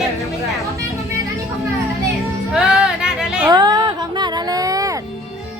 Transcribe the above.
บ่แม่น บ่แม่น อันนี้ของน้าดาเลศ เออ น้าดาเลศ เออ ของน้าดาเลศ